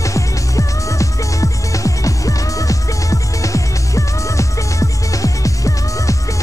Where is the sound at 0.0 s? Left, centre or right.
Left.